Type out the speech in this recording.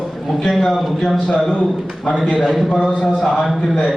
ముఖ్యంగా ముఖ్యాంశాలు మనకి రైతు భరోసా సహాయం కింద.